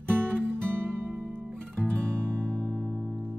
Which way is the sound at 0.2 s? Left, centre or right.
Right.